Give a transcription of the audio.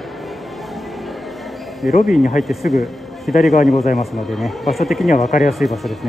ロビーに入ってすぐ左側にございますのでね、場所的には分かりやすい場所ですね。